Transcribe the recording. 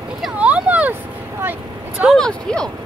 It's almost healed.